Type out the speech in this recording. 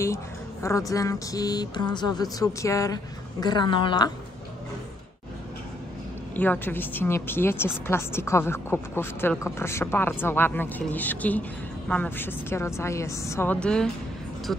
Rodzynki, brązowy cukier, granola. I oczywiście nie pijecie z plastikowych kubków, tylko proszę bardzo, ładne kieliszki. Mamy wszystkie rodzaje sody.